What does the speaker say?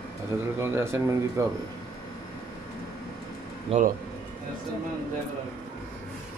আচ্ছা, তাহলে তোমাদের অ্যাসাইনমেন্ট দিতে হবে। ধরো। অ্যাসাইনমেন্ট।